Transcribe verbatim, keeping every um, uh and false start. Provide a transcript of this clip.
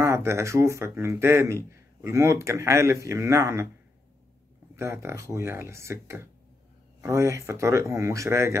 وعد أشوفك من تاني، والموت كان حالف يمنعنا. ودعت أخويا على السكة، رايح في طريقهم مش راجع.